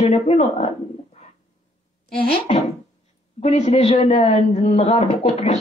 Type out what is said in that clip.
Jeunes akk. Nekkni s les jeunes, nɣar beaucoup plus.